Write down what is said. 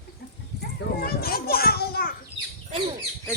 કેવો મોટા.